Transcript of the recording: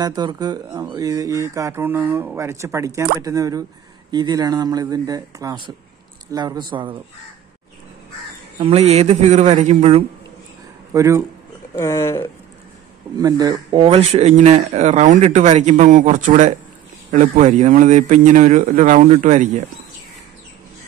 അല്ലാത്തവർക്ക് ഈ കാർട്ടൂൺ വരച്ച് പഠിക്കാൻ പറ്റുന്ന ഒരു രീതിയിലാണ് നമ്മളിതിന്റെ ക്ലാസ്. എല്ലാവർക്കും സ്വാഗതം. നമ്മൾ ഏത് ഫിഗർ വരയ്ക്കുമ്പോഴും ഒരു മറ്റേ ഓവൽ ഇങ്ങനെ റൗണ്ട് ഇട്ട് വരയ്ക്കുമ്പോൾ കുറച്ചുകൂടെ എളുപ്പമായിരിക്കും. നമ്മളിത് ഇപ്പം ഇങ്ങനെ ഒരു റൗണ്ട് ഇട്ട് വരയ്ക്കുക.